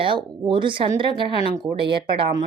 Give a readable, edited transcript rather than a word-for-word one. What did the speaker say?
ஒரு சந்திர கிரகணம் கூட ஏற்படாமல்.